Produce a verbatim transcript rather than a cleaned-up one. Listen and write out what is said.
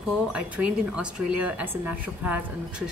I trained in Australia as a naturopath, a nutritionist.